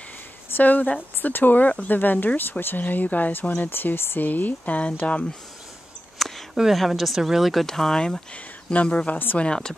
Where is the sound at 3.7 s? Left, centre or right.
Left.